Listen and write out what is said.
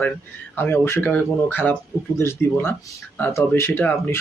আমি অবশ্যই কাউকে কোনো খারাপ উপদেশ দিব না, তবে সেটা আপনি।